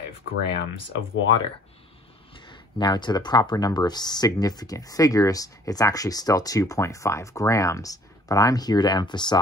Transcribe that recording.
Grams of water. Now, to the proper number of significant figures, it's actually still 2.5 grams, but I'm here to emphasize